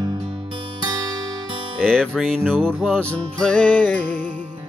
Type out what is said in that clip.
Every note was in place.